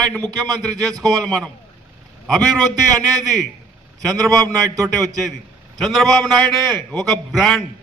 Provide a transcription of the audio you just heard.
నాయుడు ముఖ్యమంత్రి చేసుకోవాలి మనం. అభివృద్ధి అనేది చంద్రబాబు నాయుడు తోటే వచ్చేది. చంద్రబాబు నాయుడే ఒక బ్రాండ్.